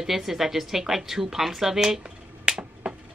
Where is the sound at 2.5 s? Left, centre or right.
Right.